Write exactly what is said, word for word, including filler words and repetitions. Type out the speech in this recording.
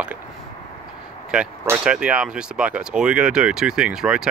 Bucket. Okay, rotate the arms, Mister Bucket. That's all you gotta do. Two things. Rotate.